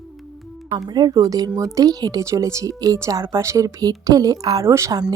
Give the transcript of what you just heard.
আমরা রোদের মধ্যেই হেঁটে চলেছি। এই চারপাশের ভিড় ঠেলে আরও সামনে।